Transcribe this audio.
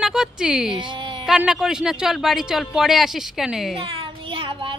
করছিস? কান্না করিস না, চল বাড়ি চল, পরে আসিস কেন? আমি।